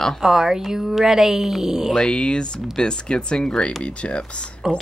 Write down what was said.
Are you ready? Lay's biscuits and gravy chips.